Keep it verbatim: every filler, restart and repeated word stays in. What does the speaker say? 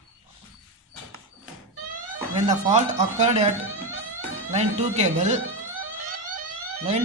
When the fault occurred at line two cable, line.